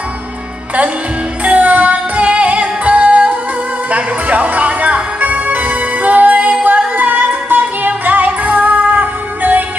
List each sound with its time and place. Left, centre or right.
1.4 s music: right